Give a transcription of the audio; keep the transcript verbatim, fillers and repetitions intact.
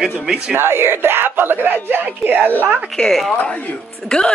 Good to meet you. No, you're dapper. Look at that jacket. I like it. How are you? Good.